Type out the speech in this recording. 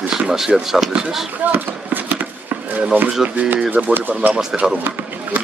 Τη σημασία της άθλησης. Νομίζω ότι δεν μπορεί παρά να είμαστε χαρούμενοι.